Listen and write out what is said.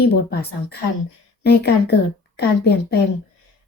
มีบทบาทสำคัญในการเกิดการเปลี่ยนแปลง